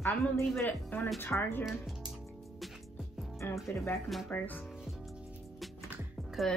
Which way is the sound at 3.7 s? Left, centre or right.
Left.